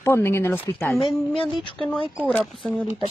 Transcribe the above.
Ponen en el hospital. Me han dicho que no hay cura, pues, señorita.